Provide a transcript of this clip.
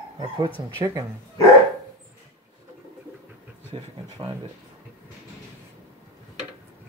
I put some chicken. See if I can find it.